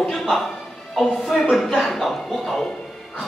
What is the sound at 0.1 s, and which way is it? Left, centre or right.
Music, centre.